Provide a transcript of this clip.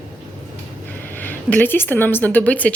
Для тіста нам знадобиться